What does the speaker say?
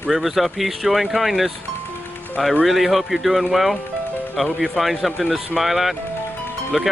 Rivers of peace, joy, and kindness. I really hope you're doing well. I hope you find something to smile at. Look